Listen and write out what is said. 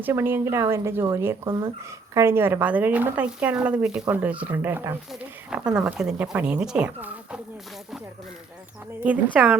5 മണിയെങ്കിലും ആവും എന്റെ ജോലിയൊക്കെ ഒന്ന് കഴിഞ്ഞ് വരുമ്പോൾ. അത് കഴിയുമ്പോൾ തയ്ക്കാനുള്ളത് വീട്ടിൽ കൊണ്ടുവച്ചിട്ടുണ്ട് കേട്ടോ. അപ്പം നമുക്കിതിന്റെ പണിയങ്ങ് ചെയ്യാം. ഇത്.